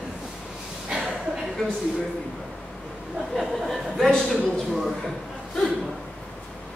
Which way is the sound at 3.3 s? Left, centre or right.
Centre.